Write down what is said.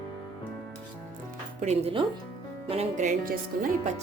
ఇప్పుడు ఇందులో మనం గ్రైండ్ చేసుకున్న ఈ పచ్చి